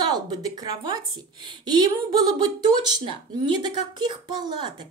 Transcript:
Бы до кровати, и ему было бы точно ни до каких палаток.